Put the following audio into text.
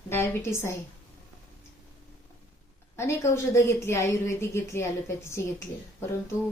Diabetes आहे. अनेक औषधं घेतली, आयुर्वेदिक घेतली, ॲलोपॅथीची घेतली, परंतु.